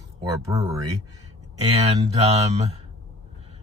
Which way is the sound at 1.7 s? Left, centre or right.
Centre.